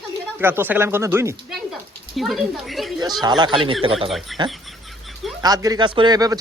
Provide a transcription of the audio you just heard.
তোর সাইকেল আমি কোনোদিন ধুইনি? শালা খালি মিথ্যে কথা কয়। হ্যাঁ, আজকেরই কাজ করে এভাবে।